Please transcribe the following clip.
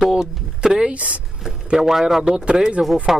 3, que é o aerador 3. Eu vou fazer.